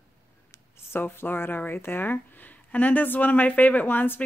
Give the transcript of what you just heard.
So Florida right there. And then this is one of my favorite ones.